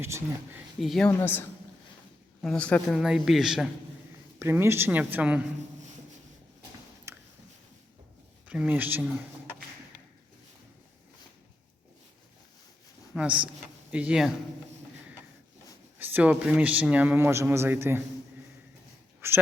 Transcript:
І є у нас, можна сказати, найбільше приміщення в цьому приміщенні. У нас є з цього приміщення ми можемо зайти.